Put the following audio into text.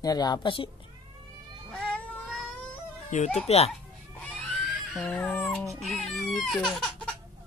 Nyari apa sih? YouTube ya? Oh, gitu.